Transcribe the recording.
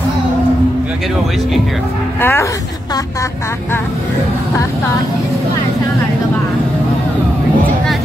You gotta get your whiskey here. 你是晚上来的吧？那。